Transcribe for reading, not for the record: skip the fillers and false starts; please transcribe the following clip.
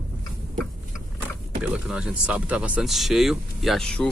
Pelo que a gente sabe, tá bastante cheio e a chuva.